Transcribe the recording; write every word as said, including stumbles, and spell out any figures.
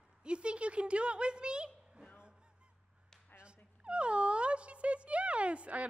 You think you can do it with me? No, I don't think you can. Oh, she says yes. I